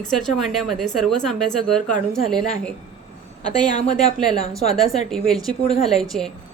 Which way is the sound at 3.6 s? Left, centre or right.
Left.